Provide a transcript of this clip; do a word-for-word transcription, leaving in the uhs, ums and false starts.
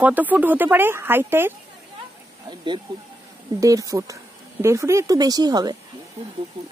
কত ফুট হতে পারে হাইটটা এর? দেড় ফুট। দেড় ফুট, দেড় ফুটের একটু বেশি হবে। দেড় ফুট, দু ফুট।